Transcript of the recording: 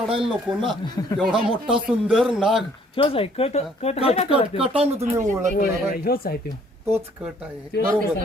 रडायला नको ना, एवढा मोठा सुंदर नाग. ह्योच आहे कट कट आहे ना त्याला कट कट त्यो? कटानं तुम्ही ओळखणार. ह्योच आहे तो. तोच कट आहे, बरोबर.